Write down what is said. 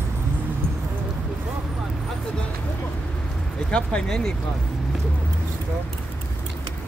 Ich hab kein Handy gerade. So.